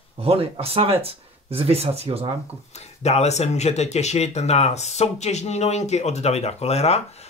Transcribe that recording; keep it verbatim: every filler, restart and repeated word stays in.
Hony a savec z Visacího zámku. Dále se můžete těšit na soutěžní novinky od Davida Kollera.